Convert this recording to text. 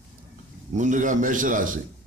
ముందుగా మేషరాశి.